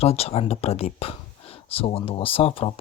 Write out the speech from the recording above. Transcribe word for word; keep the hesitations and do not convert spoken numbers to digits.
Raj and Pradeep. So ಒಂದು ಹೊಸ.